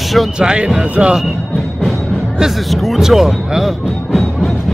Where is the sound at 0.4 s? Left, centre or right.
Centre.